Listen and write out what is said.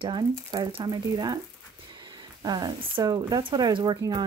done by the time I do that. So that's what I was working on.